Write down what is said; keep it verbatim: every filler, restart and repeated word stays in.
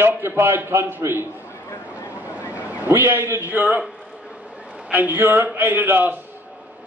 Occupied countries. We aided Europe, and Europe aided us.